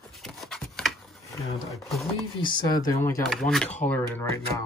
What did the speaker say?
And I believe he said they only got one color in right now.